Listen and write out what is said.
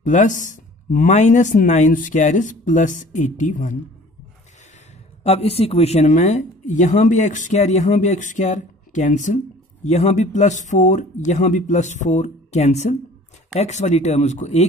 Plus minus 9 square is plus 81। अब इस equation में यहां भी एक्स स्क्वायर, यहां भी x square cancel, यहां भी प्लस 4, यहां भी plus 4 cancel, x वाली टर्म्स को एक।